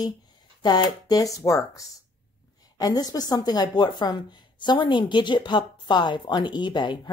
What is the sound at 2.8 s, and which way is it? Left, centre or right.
A woman's voice, left.